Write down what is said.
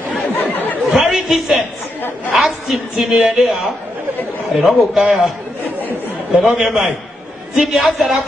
Very decent. Aks Tim, Timmy dɛn de ya. Dɛn nɔ go kam ya. Dɛn nɔ gɛt maynd. Timmy, ansa da